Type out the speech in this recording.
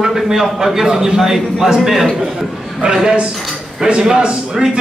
Ripping me off by giving you my last beer. Alright guys, raise your glass. 3,